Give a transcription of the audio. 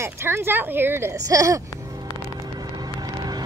It turns out here it is.